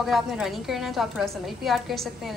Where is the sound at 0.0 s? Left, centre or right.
Centre.